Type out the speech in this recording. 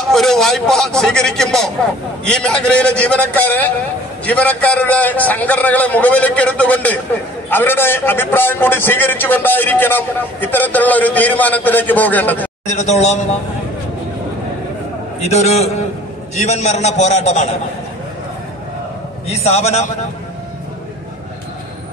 ഒരു വായ്പ സ്വീകരിക്കുമ്പോൾ ഈ മേഖലയിലെ ജീവനക്കാരുടെ സംഘടനകളെ മുഖവിലക്കെടുത്തുകൊണ്ട് അവരുടെ അഭിപ്രായം കൂടി സ്വീകരിച്ചുകൊണ്ടായിരിക്കണം ഇത്തരത്തിലുള്ള ഒരു തീരുമാനത്തിലേക്ക് പോകേണ്ടത്. സംബന്ധിച്ചിടത്തോളം ഇതൊരു ജീവൻ മരണ പോരാട്ടമാണ്. ഈ സ്ഥാപനം.